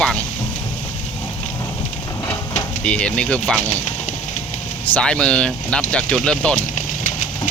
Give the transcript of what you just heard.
ฝั่ง ที่เห็นนี่คือฝั่ง ซ้ายมือนับจากจุดเริ่มต้น